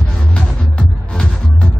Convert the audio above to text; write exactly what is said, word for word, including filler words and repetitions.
(no speech)